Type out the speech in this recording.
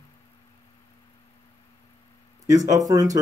Is up for